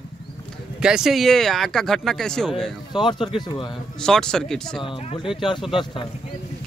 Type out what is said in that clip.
कैसे ये आग का घटना कैसे हो गया? शॉर्ट सर्किट से हुआ है। शॉर्ट सर्किट से। हाँ, वोल्टेज 410 था।